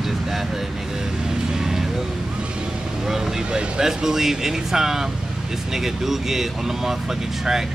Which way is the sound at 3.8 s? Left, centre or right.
Centre.